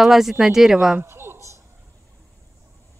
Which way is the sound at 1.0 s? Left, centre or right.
Right.